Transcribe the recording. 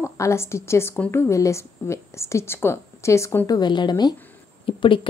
అలా స్టిచ్ చేసుకుంటూ వెళ్ళడమే. ఇప్పుడు.